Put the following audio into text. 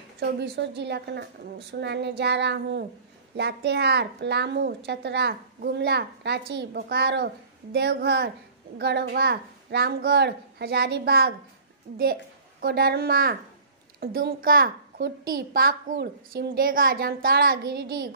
चौबीसों जिला का नाम सुनाने जा रहा हूँ। लातेहार, पलामू, चतरा, गुमला, रांची, बोकारो, देवघर, गढ़वा, रामगढ़, हजारीबाग, कोडरमा, दुमका, खूंटी, पाकुड़, सिमडेगा, जामताड़ा, गिरिडीह।